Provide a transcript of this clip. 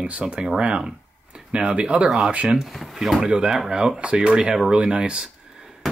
Something around. Now the other option, if you don't want to go that route, so you already have a really nice